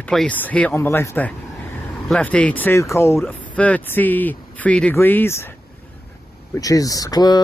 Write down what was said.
Place here on the left there, left here too, called 33 Degrees, which is closed.